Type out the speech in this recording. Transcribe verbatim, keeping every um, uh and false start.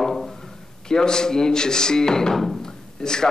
Que é o seguinte: esse, esse